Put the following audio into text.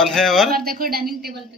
है और देखो डाइनिंग टेबल पे।